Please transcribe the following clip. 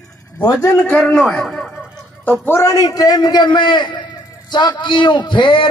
भोजन करनो है। तो पुरानी टेम के में चाकी फेर।